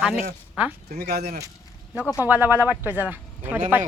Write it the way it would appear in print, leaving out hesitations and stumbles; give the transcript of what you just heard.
आम्ही हा. तुम्ही काय देणार? नको, पण वाला वाला वाटतोय जरा. म्हणजे.